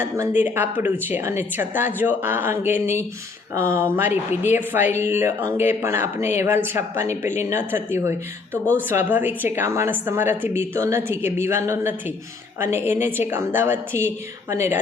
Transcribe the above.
મંદિર આપણું છે અને છતાં જો આ અંગેની મારી પીડીએફ ફાઇલ અંગે પણ આપને અહેવાલ છાપવાની પેલી ન થતી હોય તો બહુ સ્વાભાવિક છે કે આ માણસ તમારાથી બીતો નથી કે બીવાનો નથી અને એને છેક અમદાવાદથી અને.